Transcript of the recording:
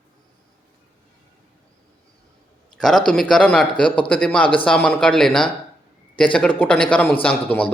करा तुम्ही, करा नाटकं, फक्त ते मागं सामान काढलंय ना त्याच्याकडे कुठाने करा, मग सांगतो तुम्हाला.